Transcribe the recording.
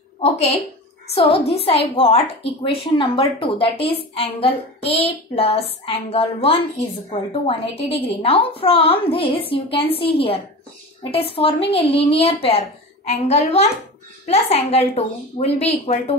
Okay, so this I got equation number 2, that is angle A plus angle 1 is equal to 180 degree. Now from this you can see here it is forming a linear pair. Angle 1 plus angle 2 will be equal to